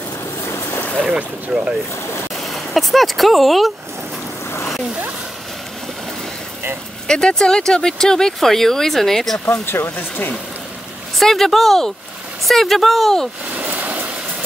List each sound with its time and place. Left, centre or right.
0.5 s boat: left
1.0 s speech: centre
2.3 s speech: centre
7.1 s speech: centre
9.5 s speech: left
9.9 s speech: left
11.1 s speech: centre
13.6 s a sound: right